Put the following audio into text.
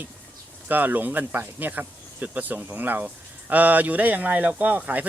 ก็หลงกันไปเนี่ยครับจุดประสงค์ของเรา อยู่ได้อย่างไรเราก็ขาย